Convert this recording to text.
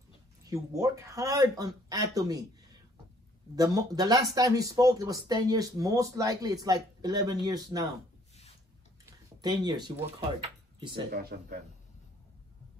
He worked hard on Atomy. The last time he spoke, it was 10 years. Most likely, it's like 11 years now. 10 years, he worked hard, he said. 2010.